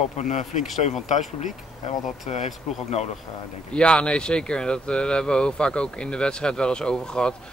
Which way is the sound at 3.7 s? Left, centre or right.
Left.